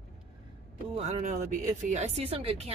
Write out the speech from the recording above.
Ooh, I don't know, that'd be iffy. I see some good